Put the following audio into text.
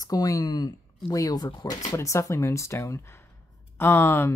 Going way over quartz, but it's definitely moonstone.